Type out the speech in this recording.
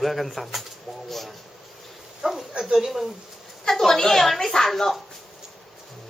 แล้วกันสั่น มองว่า ถ้าไอตัวนี้มัน ถ้าตัวนี้มันไม่สั่นหรอก